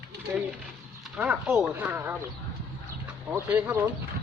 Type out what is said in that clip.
สี่ ห้าโอ้ห้าครับผม โอเคครับผม